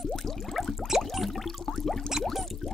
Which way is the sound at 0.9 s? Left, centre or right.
Centre.